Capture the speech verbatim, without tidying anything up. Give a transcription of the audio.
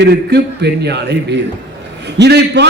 இருக்கு பெண் யானை மீது. இதை.